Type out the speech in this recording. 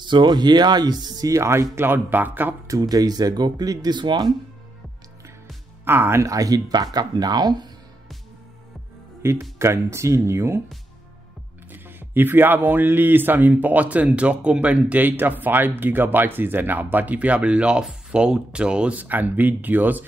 So here you see iCloud backup 2 days ago. Click this one and I hit backup now. Hit continue. If you have only some important document data, 5 gigabytes is enough. But if you have a lot of photos and videos,